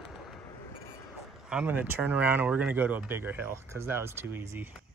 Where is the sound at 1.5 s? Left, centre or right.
Centre.